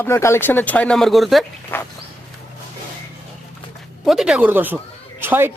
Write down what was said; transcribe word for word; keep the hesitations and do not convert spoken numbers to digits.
আপনার কালেকশনের ছয় নম্বর গরুতে। প্রতিটা গরু দর্শক ছয়।